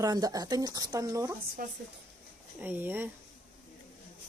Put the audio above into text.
راندا، اعطيني القفطان نوره. أصفر citron. اييه.